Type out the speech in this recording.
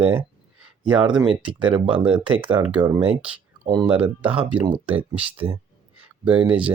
Yardım ettikleri balığı tekrar görmek onları daha bir mutlu etmişti. Böylece.